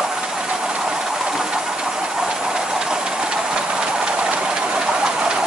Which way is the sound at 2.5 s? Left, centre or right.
Centre.